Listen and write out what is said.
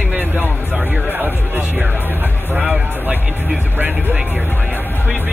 Mandones are here at Ultra this year. I'm proud to introduce a brand new thing here in Miami. Please be